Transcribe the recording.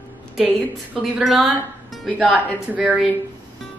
date, believe it or not. We got into very